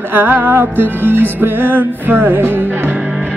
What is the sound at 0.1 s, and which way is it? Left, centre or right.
Music, right.